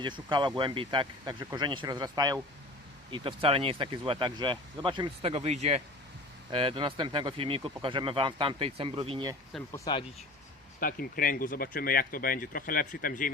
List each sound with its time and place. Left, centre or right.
0.0 s speech: centre
9.7 s speech: centre
10.8 s speech: left